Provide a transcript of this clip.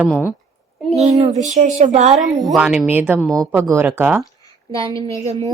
నేను విశేష భారము వాని మీద మోపగోరక. దాని మీద.